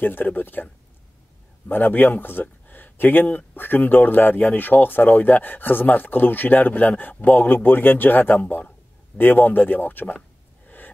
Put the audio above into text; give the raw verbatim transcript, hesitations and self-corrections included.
Keltirib o'tgan. Mana bu ham qiziq. Keyin hukmdorlar, ya'ni shoh saroyida xizmat qiluvchilar bilan bog'liq bo'lgan jihat ham bor. Devonda demoqchiman.